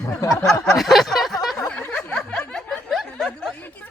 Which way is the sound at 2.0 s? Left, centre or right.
Centre.